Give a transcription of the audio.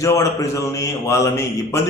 విజయవాడ ప్రజల్ని వాళ్ళని ఇబ్బంది.